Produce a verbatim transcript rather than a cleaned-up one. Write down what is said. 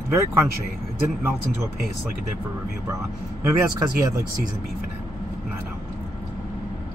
Very crunchy. It didn't melt into a paste like it did for Reviewbrah. Maybe that's because he had like seasoned beef in it. I know.